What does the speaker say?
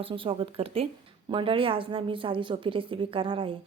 स्वागत करते. मंडळी, आज ना मी साधी सोपी रेसिपी करणार आहे.